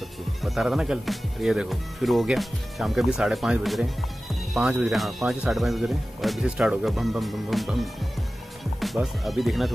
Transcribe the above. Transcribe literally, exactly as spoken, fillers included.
बता रहा था ना कल, और ये देखो शुरू हो गया। शाम के अभी साढ़े पाँच बज रहे हैं, पाँच बज रहे हैं, हाँ पाँच साढ़े पाँच बज रहे हैं, और अभी से स्टार्ट हो गया बम बम बम बम बम। बस अभी देखना।